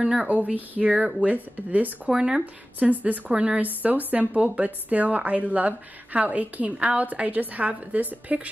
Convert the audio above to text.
Over here with this corner, since this corner is so simple, but still I love how it came out. I just have this picture.